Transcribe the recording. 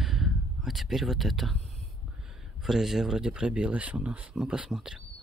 А теперь вот это. Фрезия вроде пробилась у нас. Ну, посмотрим.